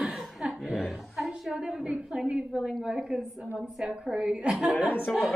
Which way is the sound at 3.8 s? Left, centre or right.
Centre.